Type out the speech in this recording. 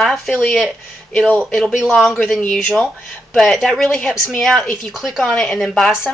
affiliate, it'll be longer than usual, but that really helps me out if you click on it and then buy something.